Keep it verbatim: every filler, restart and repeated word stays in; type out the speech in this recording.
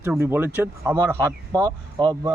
উনি বলেছেন আমার হাত পা।